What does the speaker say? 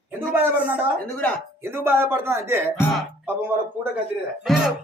ఎందుకు బాధపడుతున్నాడా? ఎందుకురా? ఎందుకు బాధపడుతున్నా అంటే పాపం వాళ్ళ పూట కదిలేదా.